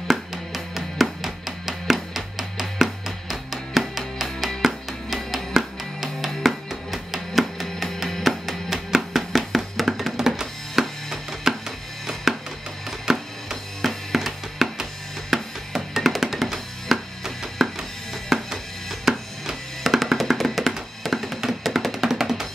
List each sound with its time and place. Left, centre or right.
0.1 s music: centre
13.8 s music: centre
15.3 s drum: centre
15.7 s music: centre
22.1 s music: centre